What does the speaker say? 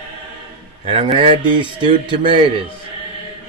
And I'm going to add these stewed tomatoes.